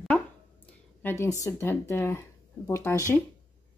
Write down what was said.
غادي نسد هاد ال potager.